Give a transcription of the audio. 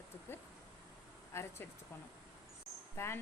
அரைச்சி எடுத்துக்கணும். பேன்.